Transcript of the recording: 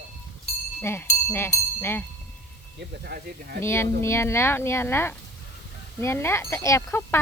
แน่แน่แน่ เก็บกระชายซิหา เนียนเนียนแล้วเนียนแล้ว เนียนแล้วจะแอบเข้าป่า